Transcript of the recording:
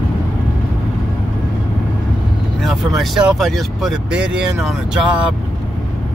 Now for myself, I just put a bid in on a job.